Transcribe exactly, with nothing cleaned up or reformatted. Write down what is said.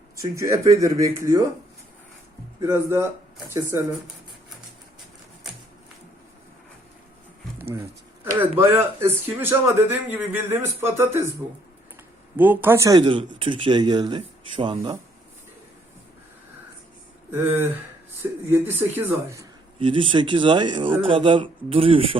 Çünkü epeydir bekliyor. Biraz daha keselim. Evet. Evet, bayağı eskimiş ama dediğim gibi bildiğimiz patates bu. Bu kaç aydır Türkiye'ye geldi şu anda? Ee, yedi sekiz ay. yedi sekiz ay o Evet. kadar duruyor şu